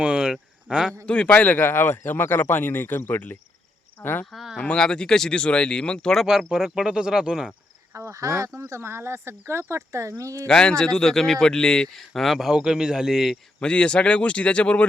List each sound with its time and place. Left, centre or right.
0.0 s a sound: centre
1.0 s a man's voice: centre; by 4.3 s left
4.3 s speech: centre
4.5 s a man's voice: centre
6.5 s speech: centre
7.9 s speech: right
10.4 s a man's voice: centre
12.5 s speech: centre
13.6 s speech: centre